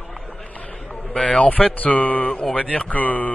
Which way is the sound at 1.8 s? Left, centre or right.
Left.